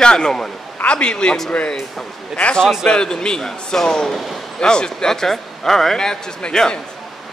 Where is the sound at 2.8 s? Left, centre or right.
Left.